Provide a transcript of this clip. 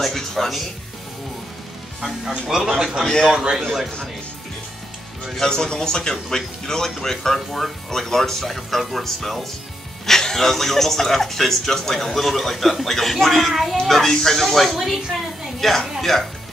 Like Sweet spice. Honey. Ooh. A little bit like honey. Yeah, a little bit like honey. It has like almost like a, like, you know, like the way a cardboard or like a large stack of cardboard smells. It has like almost an aftertaste, just like a little bit like that, like a woody, nutty kind of like a woody kind of thing. Yeah.